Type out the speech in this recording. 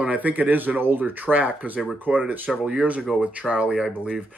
And I think it is an older track because they recorded it several years ago with Charlie, I believe.